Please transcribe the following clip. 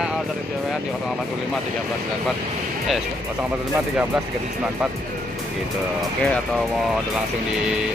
Order via WA di 0815 13 94 0815 13 3794 gitu. Oke, atau mau order langsung di